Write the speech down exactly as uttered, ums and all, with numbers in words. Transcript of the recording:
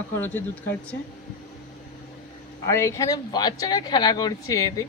খরচে দুধ খাচ্ছে। আর এখানে বাচ্চারা খেলা করছে।